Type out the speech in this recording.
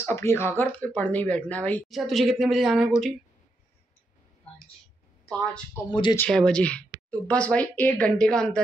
अब ये खाकर फिर पढ़ने ही बैठना है भाई। अच्छा तुझे कितने बजे जाना है कोचिंग? 5। और मुझे 6 बजे। तो बस भाई 1 घंटे का अंतर।